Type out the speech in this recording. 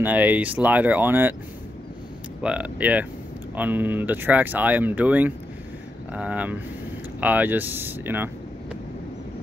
A slider on it. But yeah, on the tracks I am doing, I just, you know,